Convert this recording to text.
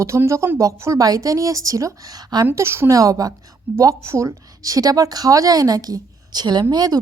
প্রথম যখন বকফুল বাড়িতে নিয়ে এসেছিলো আমি তো শুনে অবাক, বকফুল সেটা আবার খাওয়া যায় নাকি? ছেলে মেয়ে।